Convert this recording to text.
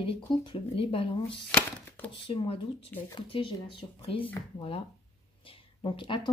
Les couples, les balances pour ce mois d'août, bah écoutez, j'ai la surprise, voilà. Donc attention.